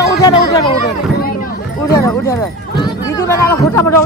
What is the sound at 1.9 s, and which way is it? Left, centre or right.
A man's voice, centre.